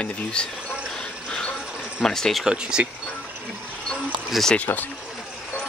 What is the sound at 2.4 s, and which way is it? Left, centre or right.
Speech, centre.